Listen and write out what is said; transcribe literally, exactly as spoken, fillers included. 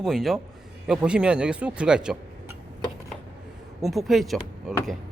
부분이죠. 여기 보시면 여기 쑥 들어가 있죠. 움푹 패 있죠. 이렇게.